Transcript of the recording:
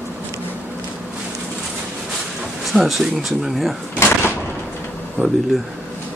Så er sengen simpelthen her. Og lille.